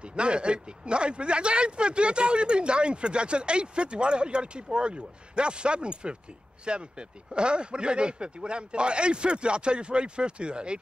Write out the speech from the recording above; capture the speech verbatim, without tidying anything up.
Nine fifty. Nine fifty. I said eight fifty. I thought you mean nine fifty. I said eight fifty. Why the hell you got to keep arguing? Now seven fifty. Seven fifty. Huh? What about eight fifty? What happened to that? All right, eight fifty. I'll take it for eight fifty then. Eight.